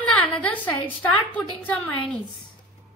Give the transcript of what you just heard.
On the another side, start putting some mayonnaise.